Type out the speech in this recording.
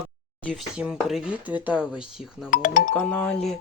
Всім привіт, вітаю вас всіх на моєму каналі.